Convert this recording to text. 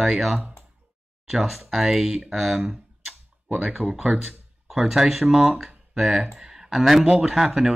Data, just a what they call quotation mark there, and then what would happen, it